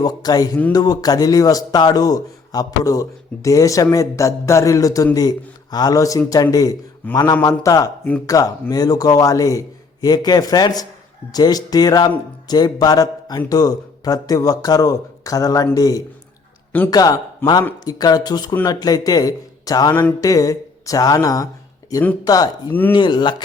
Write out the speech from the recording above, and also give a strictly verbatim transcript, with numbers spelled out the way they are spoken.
ఒక్క హిందువు కదిలి వస్తాడు, అప్పుడు దేశమే దద్దరిల్లుతుంది. ఆలోచించండి, మనమంతా ఇంకా మేలుకోవాలి. ఏకే ఫ్రెండ్స్, జై శ్రీరామ్, జై భారత్ అంటూ ప్రతి ఒక్కరూ కదలండి. ఇంకా మనం ఇక్కడ చూసుకున్నట్లయితే చానంటే చాలా ఎంత ఇన్ని లక్ష.